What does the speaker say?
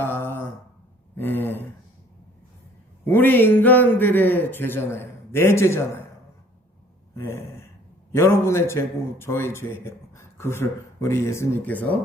예. 우리 인간들의 죄잖아요. 내 죄잖아요. 예. 여러분의 죄고 저의 죄예요. 그걸 우리 예수님께서.